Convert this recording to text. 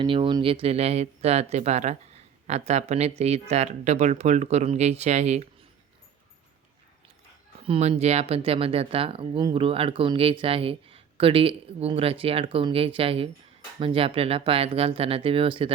मणी ओवून घेतलेले आहेत 10 ते 12. आता आपण येथे ही तार डबल फोल्ड करून घ्यायची आहे. म्हणजे आपण त्यामध्ये आता घुंगरू अडकवून घ्यायचं आहे, कडी घुंगराची अडकवून घ्यायची आहे, म्हणजे आपल्याला पायात घालताना ते व्यवस्थित.